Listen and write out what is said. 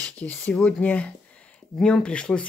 Сегодня днем пришлось